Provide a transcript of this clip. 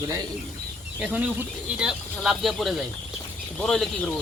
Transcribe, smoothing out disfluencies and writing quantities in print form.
এখনই এটা লাভ দিয়ে পড়ে যায়, বড় হইলে কি করবো?